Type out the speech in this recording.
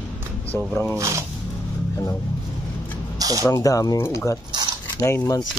Sobrang daming ugat. 9 months.